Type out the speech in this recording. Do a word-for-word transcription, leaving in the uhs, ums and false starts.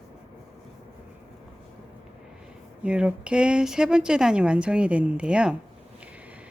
이렇게 세 번째 단이 완성이 됐는데요.